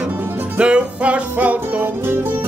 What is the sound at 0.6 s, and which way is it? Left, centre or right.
Music, centre.